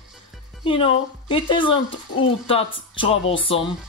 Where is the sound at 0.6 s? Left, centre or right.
Centre.